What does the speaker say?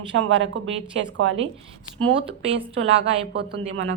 నిమిషం వరకు బీట్ చేసుకోవాలి. స్మూత్ పేస్ట్ లాగా అయిపోతుంది మనకు.